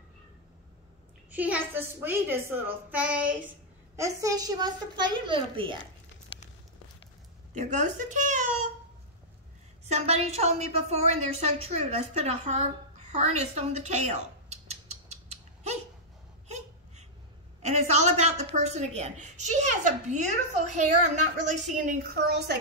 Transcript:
She has the sweetest little face. Let's see if she wants to play a little bit. There goes the tail. Somebody told me before, and they're so true. Let's put a harness on the tail. Hey, hey. And it's all about the person again. She has a beautiful hair. I'm not really seeing any curls. They